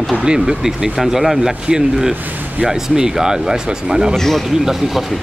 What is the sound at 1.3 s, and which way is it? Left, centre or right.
Speech, centre.